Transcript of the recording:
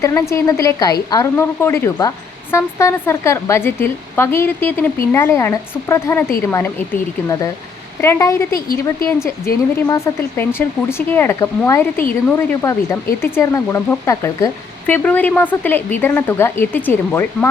വിതരണം ചെയ്യുന്നതിലേക്കായി 600 കോടി രൂപ സംസ്ഥാന സർക്കാർ ബജറ്റിൽ വകയിരുത്തിയതിന് പിന്നാലെയാണ് സുപ്രധാന തീരുമാനം എത്തിയിരിക്കുന്നത്. 2025 ജനുവരി മാസത്തിൽ പെൻഷൻ കുടിശ്ശികയടക്കം 3200 രൂപ വീതം എത്തിച്ചേർന്ന ഗുണഭോക്താക്കൾക്ക് ഫെബ്രുവരി മാസത്തിലെ വിതരണ തുക എത്തിച്ചേരുമ്പോൾ.